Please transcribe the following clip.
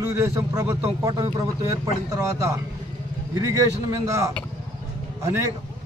తెలుగుదేశం ప్రభుత్వం, కూటమి ప్రభుత్వం ఏర్పడిన తర్వాత ఇరిగేషన్ మీద అనేక